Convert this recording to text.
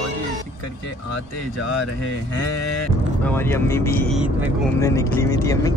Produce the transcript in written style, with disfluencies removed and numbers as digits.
एक एक करके आते जा रहे हैं। हमारी अम्मी भी ईद में घूमने निकली हुई थी। अम्मी।